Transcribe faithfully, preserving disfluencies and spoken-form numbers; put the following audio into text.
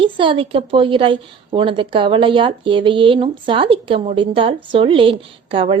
சாதிக்கப் போகிறாய்? உனது கவலையால் எவையேனும் சாதிக்க முடிந்தால் சொல்லேன். கவலை.